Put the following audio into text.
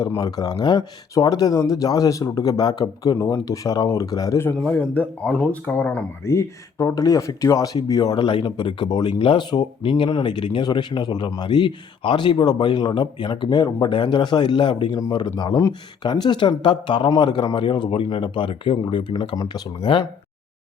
சர்மா இருக்கிறாங்க. ஸோ அடுத்தது வந்து ஜாஸ் ஹேசல்வுட்டுக்கு பேக்கப்புக்கு நுவன் துஷாராவும் இருக்கிறாரு. ஸோ இந்த மாதிரி வந்து all holes cover ஆன மாதிரி டோட்டலி எஃபெக்டிவாக ஆர்சிபியோட லைனப் இருக்குது பவுலிங்கில். ஸோ நீங்கள் என்ன நினைக்கிறீங்க? சுரேஷ் என்ன சொல்கிற மாதிரி ஆர்சிபியோட பவுலிங் லைனப் எனக்குமே ரொம்ப டேஞ்சரஸாக இல்லை அப்படிங்கிற மாதிரி இருந்தாலும் கன்சிஸ்டண்ட்டாக தரமாக இருக்கிற மாதிரியான ஒரு பவுலிங் லைனப்பாக இருக்குது. உங்களுடைய ஒப்பீனியனை கமெண்ட்டில் சொல்லுங்கள்.